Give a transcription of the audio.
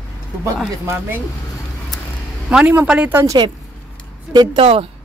Tubag git maming. Mo ni mong paliton, Chip. Dito.